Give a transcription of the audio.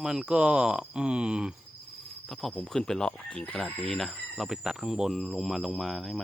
มันก็ ถ้าพอผมขึ้นไปเลาะกิ่งขนาดนี้นะเราไปตัดข้างบนลงมาให้มัน